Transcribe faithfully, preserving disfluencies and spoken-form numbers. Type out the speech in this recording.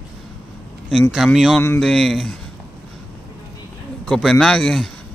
en camión de Copenhague.